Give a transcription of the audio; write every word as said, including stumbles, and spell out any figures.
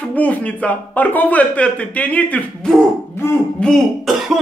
Bufnița, parcă o văd tătă, penit și bu, bu, bu.